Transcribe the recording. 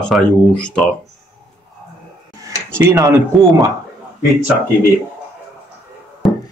Juusto. Siinä on nyt kuuma pizzakivi.